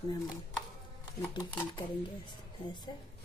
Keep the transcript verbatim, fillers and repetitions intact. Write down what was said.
में हम मिट्टी फिल करेंगे ऐसे।